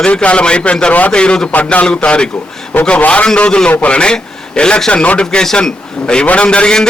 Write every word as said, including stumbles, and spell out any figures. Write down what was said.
పదవి కాలం అయిపోయిన తర్వాత ఈరోజు పద్నాలుగు తారీఖు ఒక వారం రోజుల లోపలనే ఎలక్షన్ నోటిఫికేషన్ ఇవ్వడం జరిగింది.